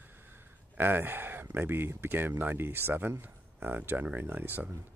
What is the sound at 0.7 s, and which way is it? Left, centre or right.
Speech, right.